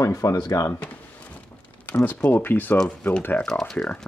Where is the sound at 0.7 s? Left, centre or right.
Left.